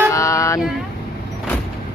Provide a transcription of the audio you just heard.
An.